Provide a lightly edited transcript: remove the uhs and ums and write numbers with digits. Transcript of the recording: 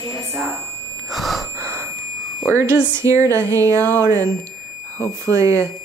Us out. We're just here to hang out and hopefully.